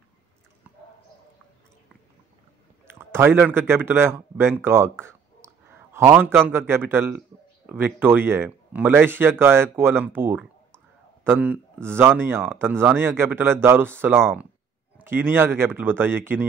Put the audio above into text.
Thailand का capital है Bangkok. Hong Kong का कैपिटल विक्टोरिया है। मलेशिया का है कुआलालंपुर। तंजानिया का कैपिटल है दारुसलाम। कीनिया का कैपिटल बताइए, कीनिया।